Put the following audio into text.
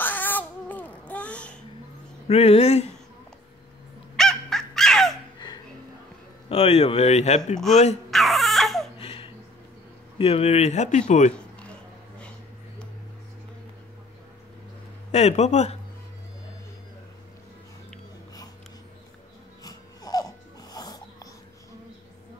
Really? Oh, you're a very happy boy. You're a very happy boy. Hey, Papa.